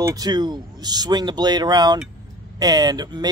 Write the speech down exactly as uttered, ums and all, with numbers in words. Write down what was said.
To swing the blade around and make